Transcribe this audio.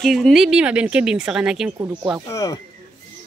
Ni bima beno ke bimisaka na Kinkulu kwaku?